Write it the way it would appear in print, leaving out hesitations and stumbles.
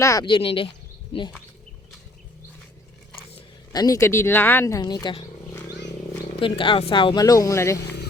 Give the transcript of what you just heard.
ลาบอยู่นี่เด้นี่ อันนี้ก็ดินล้านทางนี้ก็ เพิ่นก็เอาเสามาลงแล้วเด้